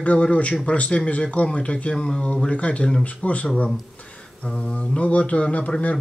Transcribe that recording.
Говорю очень простым языком и таким увлекательным способом. Ну вот, например,